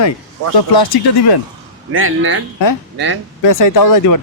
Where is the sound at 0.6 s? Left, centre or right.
Left.